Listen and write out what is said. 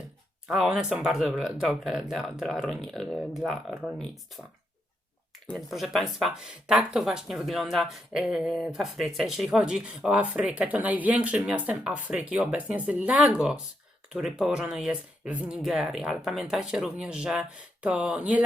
A one są bardzo dobre dla rolnictwa. Więc proszę Państwa, tak to właśnie wygląda w Afryce. Jeśli chodzi o Afrykę, to największym miastem Afryki obecnie jest Lagos, który położony jest w Nigerii. Ale pamiętajcie również, że to nie